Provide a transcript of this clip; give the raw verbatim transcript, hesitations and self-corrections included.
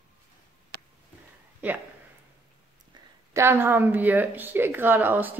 Ja. Dann haben wir hier geradeaus